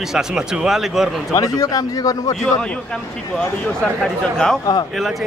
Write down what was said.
विश्वासमा छु, उहाँले गर्नुहुन्छ। भनेपछि यो काम जे गर्नुभयो यो काम ठिक हो। अब यो सरकारी जग्गा हो, यसलाई चाहिँ।